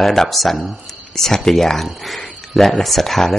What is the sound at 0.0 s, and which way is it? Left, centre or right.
Speech, centre.